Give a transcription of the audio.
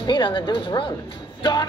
Feet on the dude's rug. Don.